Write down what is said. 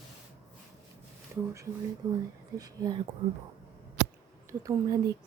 তো সেগুলোই তোমাদের সাথে শেয়ার করব। তো তোমরা।